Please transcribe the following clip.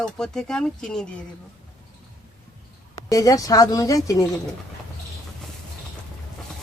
উপর থেকে আমি চিনি দিয়ে দেবো, যে যার স্বাদ অনুযায়ী চিনি দেবে।